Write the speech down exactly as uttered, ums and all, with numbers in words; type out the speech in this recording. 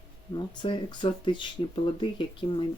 Ну, це екзотичні плоди, які ми